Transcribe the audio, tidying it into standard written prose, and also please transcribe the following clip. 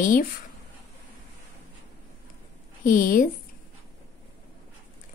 His.